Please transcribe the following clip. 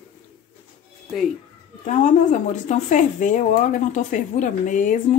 Então, ó, meus amores, então ferveu, ó, levantou fervura mesmo.